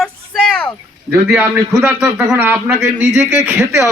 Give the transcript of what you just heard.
Yourself. যদি আপনি ক্ষুধার্ত, তখন আপনাকে নিজেকে খেতে হবে।